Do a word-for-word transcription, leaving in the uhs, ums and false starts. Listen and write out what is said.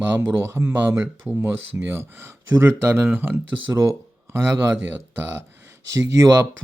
마음으로 한 마음을 품었으며 주를 따르는 한 뜻으로 하나가 되었다. 시기와.